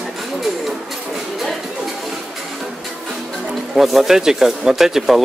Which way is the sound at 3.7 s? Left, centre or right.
Centre.